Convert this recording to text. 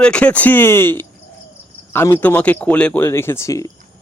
রেখেছি, আমি তোমাকে কোলে করে রেখেছি।